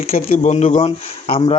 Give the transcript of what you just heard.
শিক্ষার্থী বন্ধুগণ, আমরা।